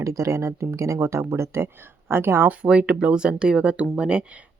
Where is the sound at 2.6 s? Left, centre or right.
Centre.